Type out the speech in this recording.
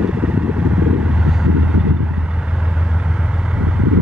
(no speech)